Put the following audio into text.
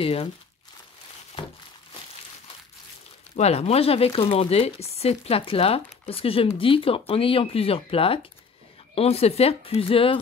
Hein. Voilà, moi j'avais commandé ces plaques-là parce que je me dis qu'en ayant plusieurs plaques, on sait faire plusieurs.